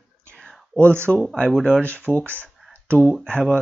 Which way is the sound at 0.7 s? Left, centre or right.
Centre.